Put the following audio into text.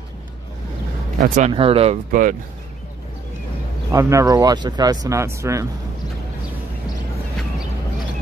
That's unheard of, but I've never watched a Kai Cenat stream.